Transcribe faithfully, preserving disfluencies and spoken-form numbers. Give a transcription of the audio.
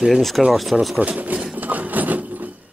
Я не сказал, что роскошно.